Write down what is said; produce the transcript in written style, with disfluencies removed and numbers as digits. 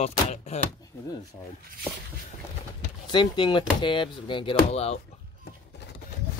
Almost got it. It is hard. Same thing with the tabs. We're gonna get all out.